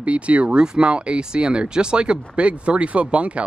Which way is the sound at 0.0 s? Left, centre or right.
Right.